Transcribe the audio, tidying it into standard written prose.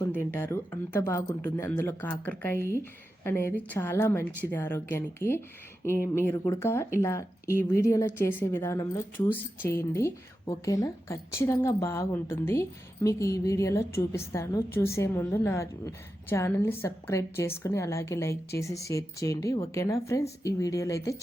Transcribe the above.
తింటారు, అంత బాగుంటుంది. అందులో కాకరకాయ అనేది చాలా మంచిది ఆరోగ్యానికి. మీరు కూడా ఇలా ఈ వీడియోలో చేసే విధానంలో చూసి చేయండి, ఓకేనా? ఖచ్చితంగా బాగుంటుంది. మీకు ఈ వీడియోలో చూపిస్తాను. చూసే ముందు నా ఛానల్ని సబ్స్క్రైబ్ చేసుకుని అలాగే లైక్ చేసి షేర్ చేయండి, ఓకేనా ఫ్రెండ్స్? ఈ వీడియోలో అయితే.